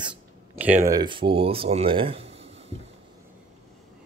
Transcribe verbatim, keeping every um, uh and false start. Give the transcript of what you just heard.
Canto fours on there.